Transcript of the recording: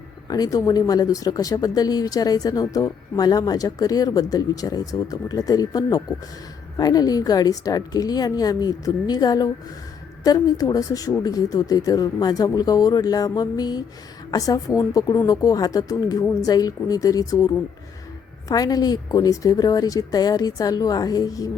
आणि तो म्हणे, मला दुसरं कशाबद्दलही विचारायचं नव्हतं, मला माझ्या करिअरबद्दल विचारायचं होतं. म्हटलं तरी पण नको. फायनली गाडी स्टार्ट केली आणि आम्ही इथून निघालो. तर मी थोडंसं शूट घेत होते, तर माझा मुलगा ओरडला, मम्मी असा फोन पकडू नको, हातातून घेऊन जाईल कुणीतरी चोरून. फायनली 19 फेब्रुवारीची तयारी चालू आहे. ही.